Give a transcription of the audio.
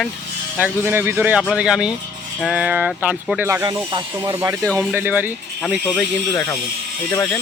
এক দুদিনের ভিতরে আপনাদেরকে আমি ট্রান্সপোর্টে লাগানো, কাস্টমার বাড়িতে হোম ডেলিভারি আমি সবই কিন্তু দেখাবো। দেখতে পাচ্ছেন।